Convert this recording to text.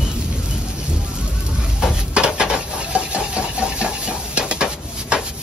(no speech)